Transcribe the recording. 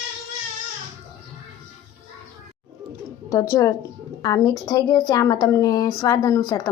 તો જો આ મિક્સ થઈ ગયો છે, આમાં તમને સ્વાદ અનુસાર.